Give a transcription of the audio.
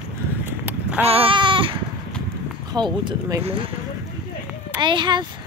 Cold at the moment. I have.